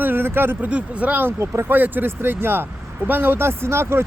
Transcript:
Вони кажуть, прийдуть зранку, приходять через 3 дня. У мене одна стіна, коротше.